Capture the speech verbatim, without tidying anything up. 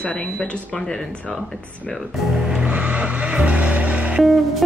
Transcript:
Setting, but just blend it until it's smooth.